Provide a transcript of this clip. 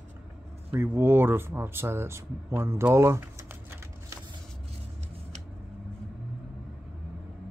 Reward of, I'd say that's $1.